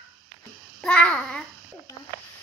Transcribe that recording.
Pa.